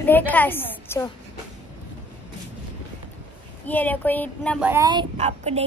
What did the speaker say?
देखा जो ये देखो, ये इतना बड़ा है, आपको देख।